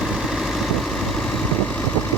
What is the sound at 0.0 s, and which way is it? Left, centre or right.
Vehicle, centre.